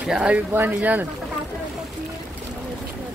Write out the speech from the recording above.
क्या भी पानी जान।